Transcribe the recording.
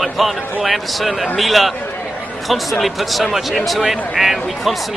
My partner Paul Anderson and Mila constantly put so much into it, and we constantly